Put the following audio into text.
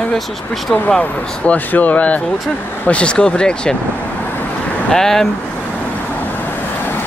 Versus Bristol Rovers. What's your score prediction?